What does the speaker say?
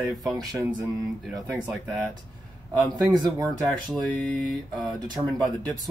Functions and, you know, things like that. Things that weren't actually determined by the dip switch.